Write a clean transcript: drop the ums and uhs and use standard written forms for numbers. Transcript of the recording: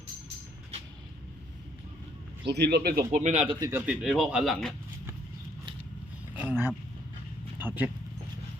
บางทีรถเป็นสมพลไม่น่าจะติดกันติดไอ้พวกผันหลังเนี่ย นะครับ ถอดเช็ค